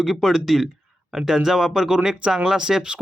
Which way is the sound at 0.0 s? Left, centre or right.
Centre.